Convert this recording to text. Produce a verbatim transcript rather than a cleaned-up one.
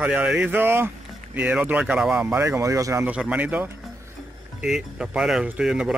Al erizo y el otro al caraván, ¿vale? Como digo, serán dos hermanitos. Y los padres los estoy yendo por